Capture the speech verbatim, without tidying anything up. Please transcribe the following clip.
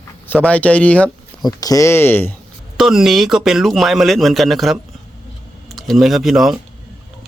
สบายใจดีครับ โอเค ต้นนี้ก็เป็นลูกไม้เมล็ดเหมือนกันนะครับ เห็นไหมครับพี่น้อง